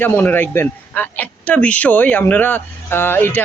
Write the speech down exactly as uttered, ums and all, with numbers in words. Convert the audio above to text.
মনে রাখবেন। একটা বিষয় আপনারা এটা।